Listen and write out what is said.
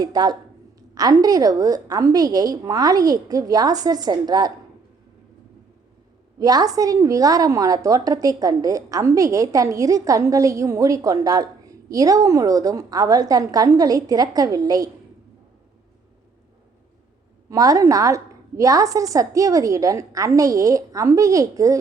வசித்தாள். அன்றிரவு அம்பிகை மாளிகைக்கு வியாசர் சென்றார். வியாசரின் விகாரமான தோற்றத்தைக் கண்டு அம்பிகை தன் இரு கண்களையும் மூடிக்கொண்டாள். இரவு முழுவதும் அவள் தன் கண்களை திறக்கவில்லை. மறுநாள் வியாசர் சத்தியவதியுடன், அன்னையே, அம்பிகைக்கு